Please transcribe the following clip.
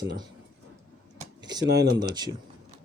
İkisini aynı anda açayım.